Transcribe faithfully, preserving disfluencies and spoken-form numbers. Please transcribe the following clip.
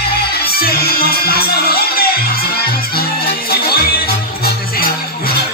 Seguir los pasos, ¿Dónde? Hasta donde esté. Sí, voy, eh. Donde sea, viejo.